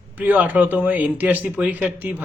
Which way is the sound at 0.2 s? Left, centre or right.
Right.